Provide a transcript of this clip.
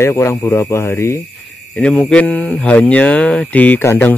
Kurang beberapa hari. Ini mungkin hanya di kandang.